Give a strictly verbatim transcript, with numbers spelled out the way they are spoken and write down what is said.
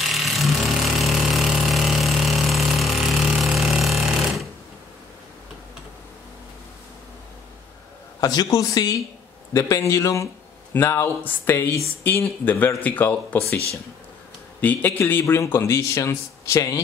As you could see, the pendulum now stays in the vertical position. The equilibrium conditions change.